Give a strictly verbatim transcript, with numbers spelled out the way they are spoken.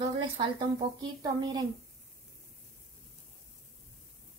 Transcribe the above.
Dos les falta un poquito, miren.